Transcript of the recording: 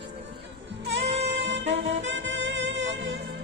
(no speech)